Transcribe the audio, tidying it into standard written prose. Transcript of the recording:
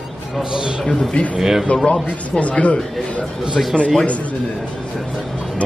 Yo, the beef, the raw beef smells good. There's like spices in it.